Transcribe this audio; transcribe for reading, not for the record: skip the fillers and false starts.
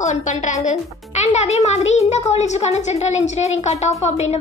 Earn பண்ணுறாங்க. And அதே மாதிரி இந்த காலேஜுக்கான general engineering cut off அப்படின்னு.